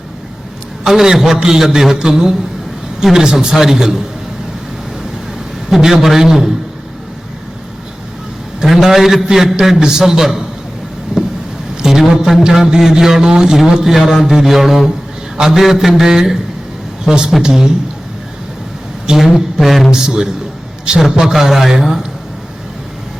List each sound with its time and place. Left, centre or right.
0.9 s speech: centre
5.8 s speech: centre
8.6 s a man's voice: centre
11.1 s vehicle: right
11.8 s a man's voice: centre
19.0 s a woman's voice: centre
19.9 s speech: centre